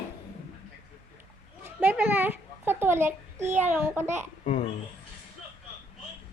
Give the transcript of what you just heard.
ไม่เป็นไรเพราะตัวเล็กเกี้ยลงก็ได้ อืม